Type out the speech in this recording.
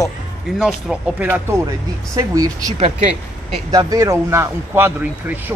Il nostro operatore di seguirci perché è davvero un quadro increscioso.